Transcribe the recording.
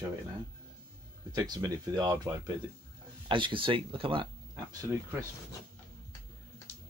Show it now. It takes a minute for the hard drive bit. As you can see, look at that, absolute crisp.